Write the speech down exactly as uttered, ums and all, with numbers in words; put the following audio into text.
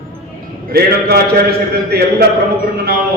ರೇಣುಕಾಚಾರ್ಯ ಸೇರಿದಂತೆ ಎಲ್ಲ ಪ್ರಮುಖರನ್ನು ನಾವು.